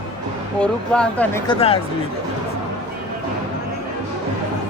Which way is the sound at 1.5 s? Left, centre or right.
Centre.